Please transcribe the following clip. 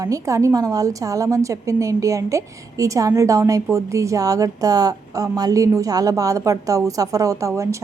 అని. కానీ మన వాళ్ళు చాలామంది చెప్పింది ఏంటి అంటే, ఈ ఛానల్ డౌన్ అయిపోద్ది, జాగ్రత్త, మళ్ళీ నువ్వు చాలా బాధపడతావు, సఫర్ అవుతావు అని.